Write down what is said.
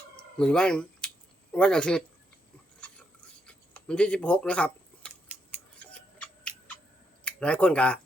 เหมือนวันอาทิตย์ วันที่ 16นะครับ หลายคนก็